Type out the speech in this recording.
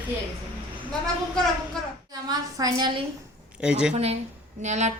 দিয়ে গেছে। বাবা, ফোন করো, ফোন করো। আমার ফাইনালি এই যে। ওখানে নেলার।